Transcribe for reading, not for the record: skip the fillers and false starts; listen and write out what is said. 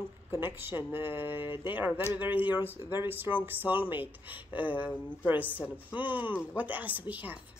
connection. They are very, very, your very strong soulmate person. What else we have?